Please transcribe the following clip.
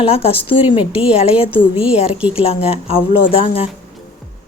நல்லா கஸ்தூரி மெட்டி இலைய தூவி இறக்கிக்கலாங்க. அவ்வளோதாங்க.